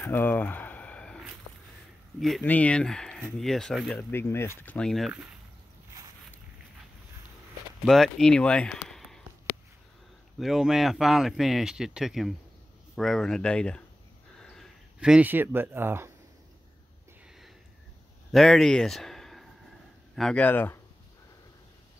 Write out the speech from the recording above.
Getting in, and yes, I've got a big mess to clean up. But anyway, the old man finally finished. It took him forever and a day to finish it, but there it is. I've got a